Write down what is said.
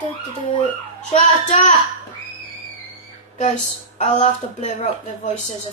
Shut up! Guys, I'll have to blur out their voices.